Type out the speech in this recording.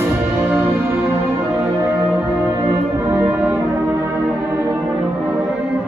(no speech)